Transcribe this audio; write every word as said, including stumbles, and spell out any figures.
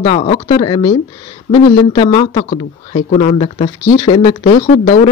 أكتر أمان من اللي انت معتقده. هيكون عندك تفكير في انك تاخد دورة.